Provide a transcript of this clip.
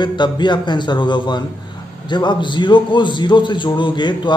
तब भी आपका आंसर होगा 1। जब आप 0 को 0 से जोड़ोगे तो।